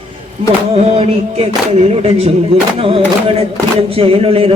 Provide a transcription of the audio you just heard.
മാണിക്ക കല്ലുടെ ചുങ്കും നാണത്തിലും ചേലൊളി.